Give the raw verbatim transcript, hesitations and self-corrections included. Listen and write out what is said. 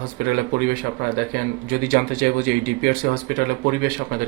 হসপিটালের পরিবেশ আপনারা দেখেন। যদি জানতে চাইবো যে এই ডিপিআরসি হসপিটালের পরিবেশ আপনাদের।